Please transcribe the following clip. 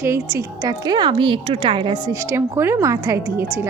সেই চিকটাকে আমি একটু টায়রা সিস্টেম করে মাথায় দিয়েছিলাম।